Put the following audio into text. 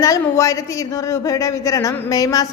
എന്നാൽ 3200 രൂപയുടെ വിതരണം മെയ് മാസം.